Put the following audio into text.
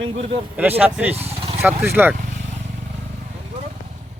এটা 37। 37 লাখ।